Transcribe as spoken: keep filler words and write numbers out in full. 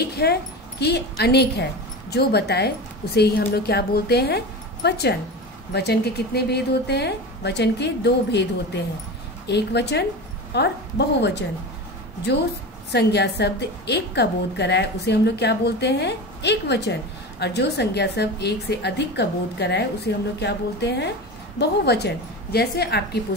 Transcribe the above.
एक है कि अनेक है, जो बताए उसे ही हम लोग क्या बोलते हैं? वचन। वचन के कितने भेद होते हैं? वचन के दो भेद होते हैं, एक वचन और बहुवचन। जो संज्ञा शब्द एक का बोध कराए उसे हम लोग क्या बोलते हैं? एक वचन। और जो संज्ञा शब्द एक से अधिक का बोध कराए उसे हम लोग क्या बोलते हैं? बहुवचन। जैसे आपकी।